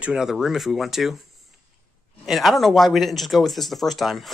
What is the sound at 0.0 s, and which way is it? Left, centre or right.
Speech, centre.